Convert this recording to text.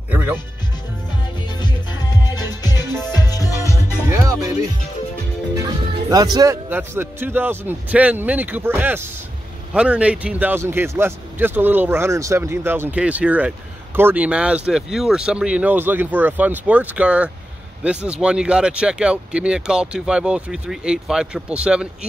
Here we go. Yeah, baby. That's it. That's the 2010 Mini Cooper S. 118,000 Ks less, just a little over 117,000 Ks here at Courtenay Mazda. If you or somebody you know is looking for a fun sports car, this is one you got to check out. Give me a call, 250-338-5777.